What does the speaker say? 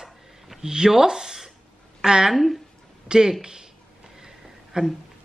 Jos en Dick. En